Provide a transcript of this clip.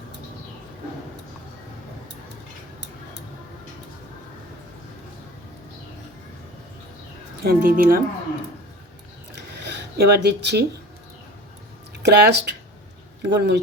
হ্যাঁ, দিয়ে দিলাম। এবার দিচ্ছি ক্রাশড গোলমরিচ।